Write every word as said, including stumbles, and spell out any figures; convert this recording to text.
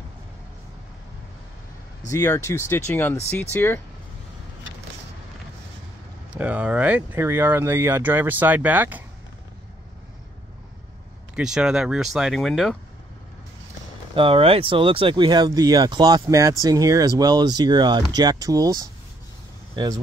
Z R two stitching on the seats here. All right, here we are on the uh, driver's side back. Good shot of that rear sliding window. All right, so it looks like we have the uh, cloth mats in here as well as your uh, jack tools as well.